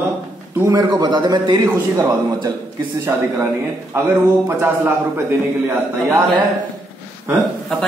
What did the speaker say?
तू मेरे को बता दे, मैं तेरी खुशी करवा दूंगा। चल, किससे शादी करानी है? अगर वो 50 लाख रुपए देने के लिए आज तैयार है, हाँ?